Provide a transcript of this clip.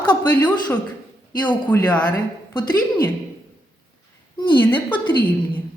Капелюшок і окуляри потрібні? Ні, не потрібні.